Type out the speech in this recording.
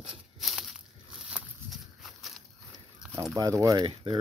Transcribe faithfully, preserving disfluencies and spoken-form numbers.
Oh, by the way, there.